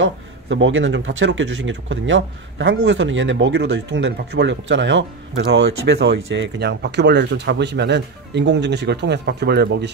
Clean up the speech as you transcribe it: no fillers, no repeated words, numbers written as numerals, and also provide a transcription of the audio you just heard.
그래서 먹이는 좀 다채롭게 주신 게 좋거든요. 근데 한국에서는 얘네 먹이로 다 유통되는 바퀴벌레가 없잖아요. 그래서 집에서 이제 그냥 바퀴벌레를 좀 잡으시면은 인공증식을 통해서 바퀴벌레를 먹이시고.